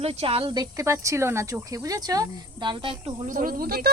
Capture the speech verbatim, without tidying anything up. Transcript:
চাল দেখতে পাচ্ছিল না চোখে, বুঝেছো? ডালটা একটু হলুদ হলুদ মতো তো।